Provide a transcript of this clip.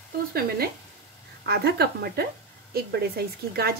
तो उसमें मैंने आधा कप मटर, एक बड़े साइज़ की गाजर।